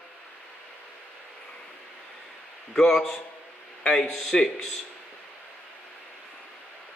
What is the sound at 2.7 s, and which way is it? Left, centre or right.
A man's voice, centre.